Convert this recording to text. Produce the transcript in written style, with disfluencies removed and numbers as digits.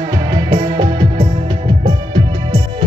(no speech)